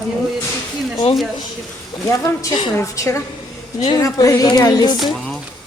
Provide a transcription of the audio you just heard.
О, Я вам честно, вчера є проверялись. Люди.